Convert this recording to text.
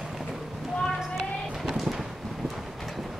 Faut enlever.